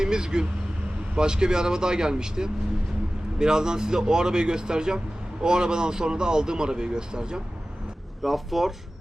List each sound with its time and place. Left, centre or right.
0.0 s speech: centre
8.2 s speech: centre